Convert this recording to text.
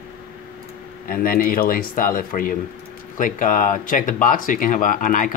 And then it'll install it for you. Click check the box so you can have an icon.